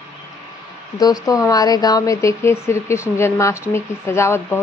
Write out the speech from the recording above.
दोस्तों, हमारे गांव में देखिए श्री कृष्ण जन्माष्टमी की सजावट बहुत।